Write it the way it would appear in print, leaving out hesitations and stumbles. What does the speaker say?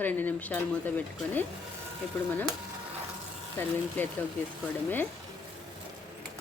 2 నిమిషాలు మూత పెట్టుకొని ఇప్పుడు మనం సర్వింగ్ ప్లేట్లోకి తీసుకోవడమే.